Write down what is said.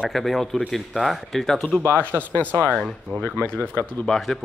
Marca bem a altura que ele tá. Ele tá tudo baixo na suspensão a ar, né? Vamos ver como é que ele vai ficar tudo baixo depois.